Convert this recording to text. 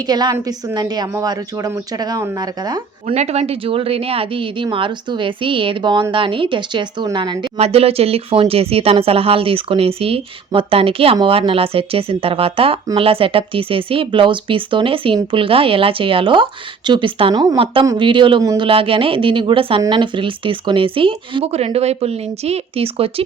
మీకు ఎలా అనిపిస్తుందండి? అమ్మవారు చూడముచ్చటగా ఉన్నారు కదా. ఉన్నటువంటి జ్యువెలరీని అది ఇది మారుస్తూ వేసి ఏది బాగుందా అని టెస్ట్ చేస్తూ ఉన్నానండి. మధ్యలో చెల్లికి ఫోన్ చేసి తన సలహాలు తీసుకునేసి మొత్తానికి అమ్మవారిని అలా సెట్ చేసిన తర్వాత మళ్ళీ సెటప్ తీసేసి బ్లౌజ్ పీస్తోనే సింపుల్గా ఎలా చేయాలో చూపిస్తాను. మొత్తం వీడియోలో ముందులాగానే దీనికి కూడా సన్నని ఫ్రిల్స్ తీసుకునేసి చెంబుకు రెండు వైపుల నుంచి తీసుకొచ్చి.